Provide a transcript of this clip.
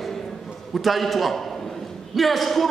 Utaitwa. Ninashukuru.